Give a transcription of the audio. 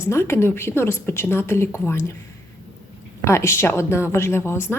Ознаки необхідно розпочинати лікування. А ще одна важлива ознака.